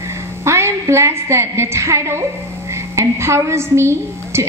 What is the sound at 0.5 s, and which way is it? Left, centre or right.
A woman's voice, right.